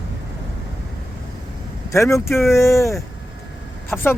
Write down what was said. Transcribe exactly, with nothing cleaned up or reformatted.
대명교회 밥상.